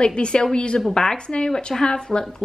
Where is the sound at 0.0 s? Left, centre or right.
Left.